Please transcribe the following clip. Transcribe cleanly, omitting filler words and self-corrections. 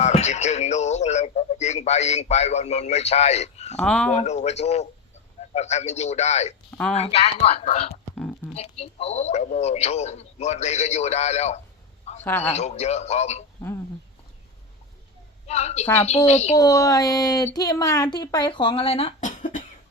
คิดถึงหนูก็เลยยิงไปยิงไปวันมันไม่ใช่ อ๋อ กลัวหนูไม่ถูกให้มันอยู่ได้ อ๋อ ยานวดบ่ อืมอืม แล้วหนูถูกงวดนี้ก็อยู่ได้แล้ว ค่ะ ถูกเยอะพร้อม อืมค่ะ ปู่ที่มาที่ไปของอะไรนะ